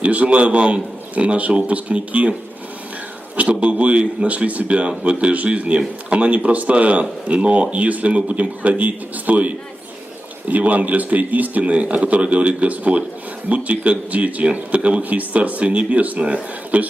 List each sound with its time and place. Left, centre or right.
0.0 s speech: right
3.3 s speech: right